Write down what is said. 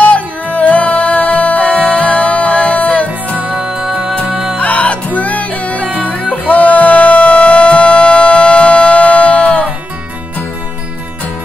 I'm bringing you home.